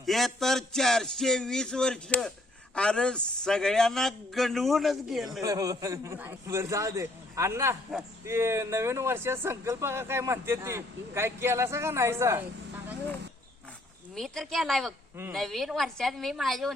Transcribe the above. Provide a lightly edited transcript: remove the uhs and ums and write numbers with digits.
हे तर 420 वर्ष, अरे सगळ्यांना गंडवूनच गेलं. बरं जाऊ दे अण्णा, ते नवीन वर्षात संकल्प का काय म्हणते ती, काय केला का नाही सा? मी तर केलाय बघ. नवीन वर्षात मी माझ्या.